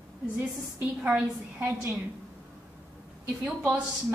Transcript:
This speaker is Hegene. If you bought